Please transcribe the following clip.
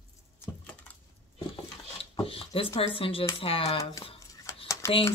This person just have things.